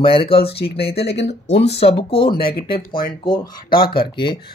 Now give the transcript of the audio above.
Numericals ठीक नहीं थे, लेकिन उन सबको नेगेटिव पॉइंट को हटा करके।